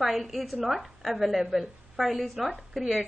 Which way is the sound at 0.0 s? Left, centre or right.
Centre.